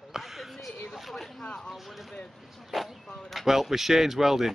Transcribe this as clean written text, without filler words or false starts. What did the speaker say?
Well, with Shane's welding,